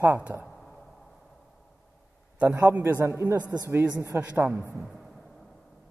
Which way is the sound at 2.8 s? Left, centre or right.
Right.